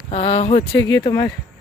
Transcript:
হচ্ছে গিয়ে তোমার।